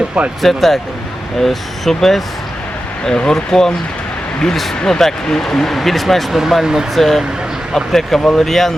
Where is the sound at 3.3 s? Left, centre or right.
Centre.